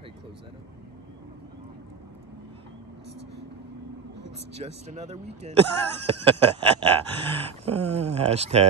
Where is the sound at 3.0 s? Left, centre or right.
Right.